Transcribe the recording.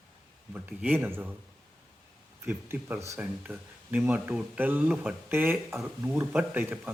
But ಏನದು 50% ನಿಮ್ಮ total ಹೊಟ್ಟೆ 100 ಪಟ್ಟು ಐತಪ್ಪ.